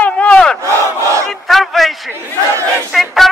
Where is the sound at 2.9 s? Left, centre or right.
Centre.